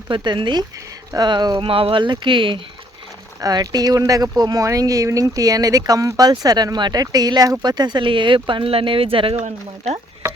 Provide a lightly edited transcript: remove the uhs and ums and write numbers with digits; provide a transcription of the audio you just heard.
అయిపోతుంది. మా వాళ్ళకి టీ ఉండకపో morning evening tea అనేది కంపల్సరీ అనమాట. టీ లేకపోతే అసలు ఏ పనులు అనేవి జరగవు అనమాట.